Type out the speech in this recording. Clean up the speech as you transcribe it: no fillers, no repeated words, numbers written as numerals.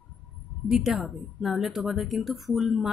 দিতে হবে, নাহলে তোমাদের কিন্তু ফুল।